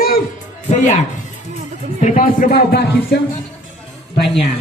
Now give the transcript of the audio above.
Це як? Стрибав, стрибав, бах і все? Понятно.